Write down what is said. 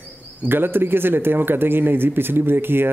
गलत तरीके से लेते हैं। वो कहते हैं कि नहीं जी पिछली ब्रेक ही है।